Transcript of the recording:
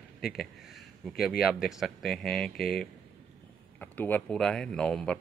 ठीक है, क्योंकि अभी आप देख सकते हैं कि अक्टूबर पूरा है, नवंबर।